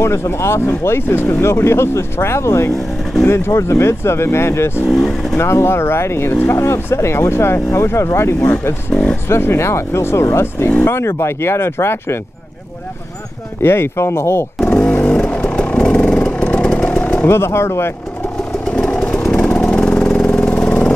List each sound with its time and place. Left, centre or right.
0.0 s speech: left
4.8 s speech: centre
5.4 s speech: left
13.6 s speech: left
14.7 s vehicle: left
17.3 s speech: left
18.7 s engine: centre
19.6 s vehicle: centre